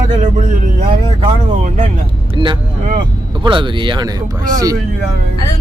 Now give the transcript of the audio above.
எப்படி யாரே காணுமா என்ன? பின்ன எவ்வளோ பெரிய யானை? பசி.